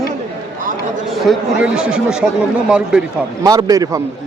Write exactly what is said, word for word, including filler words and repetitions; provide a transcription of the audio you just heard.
Saidpur rail স্টেশনের সংলগ্ন মারুফ dairy farm. Maruf dairy farm.